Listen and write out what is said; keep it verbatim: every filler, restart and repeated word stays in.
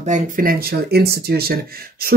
Bank, financial institution.